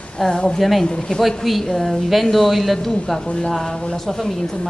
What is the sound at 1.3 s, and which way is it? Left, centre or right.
A woman's voice, centre.